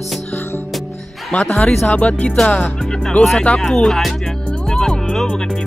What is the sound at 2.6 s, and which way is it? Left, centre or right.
Speech, centre.